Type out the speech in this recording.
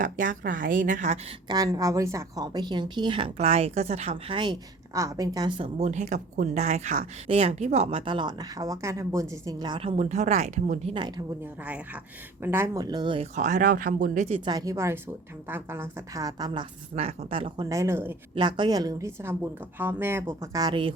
แบบยากไร้นะคะ การเอาบริจาคของไปเพียงที่ห่างไกลก็จะทำให้เป็นการเสริมบุญให้กับคุณได้ค่ะ แต่อย่างที่บอกมาตลอดนะคะ ว่าการทำบุญจริงๆแล้วทำบุญเท่าไหร่ทำบุญที่ไหนทำบุญอย่างไรค่ะ มันได้หมดเลย ขอให้เราทำบุญด้วยจิตใจที่บริสุทธิ์ทำตามกำลังศรัทธาตามหลักศาสนาของแต่ละคนได้เลย แล้วก็อย่าลืมที่จะทำบุญกับพ่อแม่บุพการี